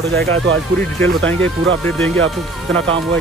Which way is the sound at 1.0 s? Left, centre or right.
Centre.